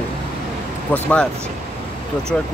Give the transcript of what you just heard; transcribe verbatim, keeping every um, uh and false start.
Kosmajac. To je čovjek.